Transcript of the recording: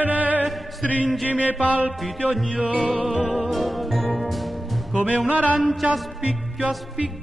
Stringi i miei palpiti ogni ora, come un'arancia a spicchio a spicchio.